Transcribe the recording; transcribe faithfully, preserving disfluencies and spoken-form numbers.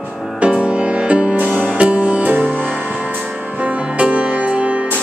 (no speech)